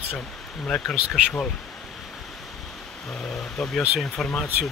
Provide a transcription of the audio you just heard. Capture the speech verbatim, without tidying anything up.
Mlekarska škola. Dobio sam informaciju.